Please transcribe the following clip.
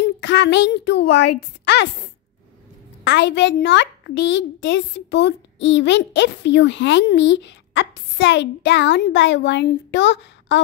Coming towards us. I will not read this book even if you hang me upside down by one toe.